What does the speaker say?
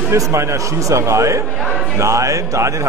Meiner Schießerei. Nein, Daniel hat